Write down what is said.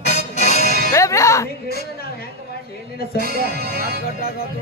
ಹಿಂಗ್ ಹಿಡಿದ್ರೆ ನಾವ್ ಹೆಂಗ್ ಮಾಡ್ಲಿ ನಿನ್ನ ಸಂಘ?